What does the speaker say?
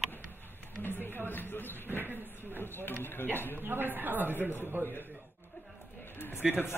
Deswegen kann man sich so richtig gut erkennen, dass es schon Ja. Aber es passt. Es geht jetzt.